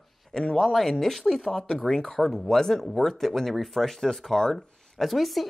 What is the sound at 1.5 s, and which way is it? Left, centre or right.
Speech, centre.